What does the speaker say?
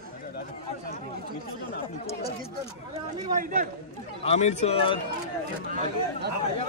Aamir sir.